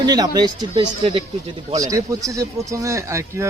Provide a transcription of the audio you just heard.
আপনি step by step একটু যদি বলেন। স্টেপ হচ্ছে যে প্রথমে কিভাবে।